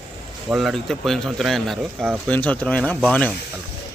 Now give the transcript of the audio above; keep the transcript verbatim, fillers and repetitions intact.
వాళ్ళని అడిగితే పోయిన సంవత్సరమే అన్నారు. ఆ, పోయిన సంవత్సరం అయినా బాగానే ఉంది కలర్.